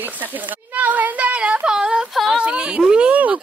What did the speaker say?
Now and then I fall apart. Actually, pwede.